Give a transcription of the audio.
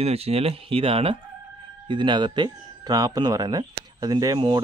എന്ന് വെച്ച് കഴിഞ്ഞാൽ ഇതാണ് ഇതിനകത്തെ ട്രാപ്പ് എന്ന് പറയുന്നത്. അതിന്റെ മോഡൽ.